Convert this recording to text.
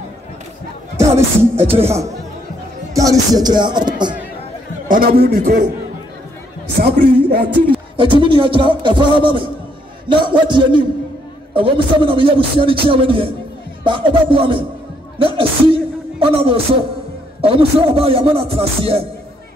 Kaa ne si akyire ha. Kaa ne si akyire ha. Ɔnabo Niko. Saa bere yi ɔte ni. Ɛtumi ni agyina ɛfa ha ma me na wadi anim. Ɛwɔ mu sɛ me na meyɛ abusua no kyia me deɛ, ba ɔbɛboa me na asi ɔnabo so. Ɛwɔ mu sɛ ɔbaa yɛ ama no atenaseɛ.